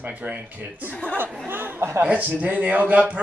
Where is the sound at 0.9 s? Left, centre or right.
Left.